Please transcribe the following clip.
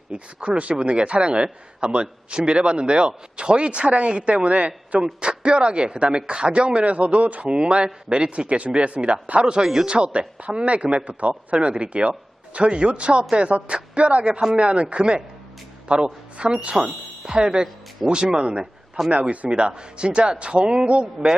Exclusive 등의 차량을 한번 준비를 해봤는데요. 저희 차량이기 때문에 좀 특별하게, 그 다음에 가격 면에서도 정말 메리트 있게 준비했습니다. 바로 저희 유차어때 판매 금액부터 설명드릴게요. 저희 유차어때에서 특별하게 판매하는 금액 바로 3,850만 원에 판매하고 있습니다. 진짜 전국